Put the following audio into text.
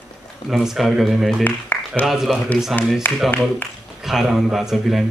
नमस्कार गरेँ मैले। राजबहादुर साने सिटामोल खाएर आउनु भएको छ बिरामी।